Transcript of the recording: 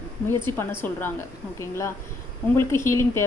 முயற்சி பண்ண சொல்கிறாங்க. ஓகேங்களா? உங்களுக்கு ஹீலிங் தேவை.